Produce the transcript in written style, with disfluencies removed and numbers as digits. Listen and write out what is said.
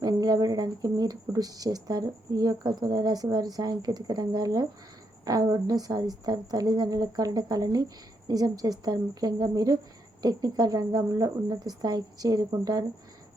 నిలబెట్టడానికి మీరు కృషి చేస్తారు. ఈ యొక్క తులారాశి వారు సాంకేతిక రంగాల్లో అవార్డును సాధిస్తారు. తల్లిదండ్రుల కలని నిజం చేస్తారు. ముఖ్యంగా మీరు టెక్నికల్ రంగంలో ఉన్నత స్థాయికి చేరుకుంటారు.